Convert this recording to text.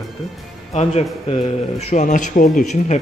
Ancak şu an açık olduğu için hep